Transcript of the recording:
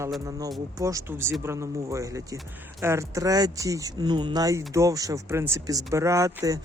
На Нову пошту в зібраному вигляді. R3, ну, найдовше, в принципі, збирати.